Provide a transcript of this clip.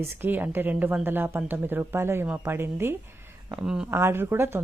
అంటే 219 రూపాయలు ఏమో పడింది. ఆర్డర్ కూడా.